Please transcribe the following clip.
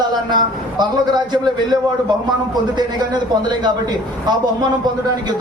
అన్నా పరలోక రాజ్యంలో వెళ్ళేవాడు బహుమానం పొందితేనే కానీ అది పొందలేం. కాబట్టి ఆ బహుమానం పొందడానికి.